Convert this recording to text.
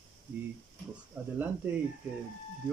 Y pues adelante y que Dios.